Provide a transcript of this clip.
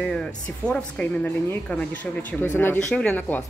Сефоровская именно линейка, она дешевле, чем То есть она дешевле, она классная.